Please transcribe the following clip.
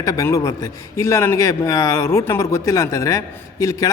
ಬೆಂಗಳೂರು ಬರುತ್ತೆ. ಇಲ್ಲ, ನನಗೆ ರೂಟ್ ನಂಬರ್ ಗೊತ್ತಿಲ್ಲ ಅಂತಂದರೆ ಇಲ್ಲಿ ಕೆಳ.